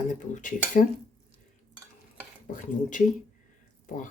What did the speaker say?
Не получився. Пахнючий.